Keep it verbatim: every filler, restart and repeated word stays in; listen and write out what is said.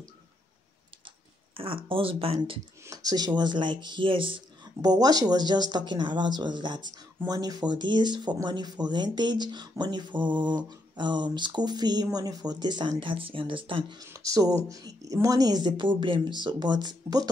Her husband. So she was like, yes. But what she was just talking about was that money for this, for money for rentage, money for um school fee, money for this and that, you understand? So money is the problem. So, but both.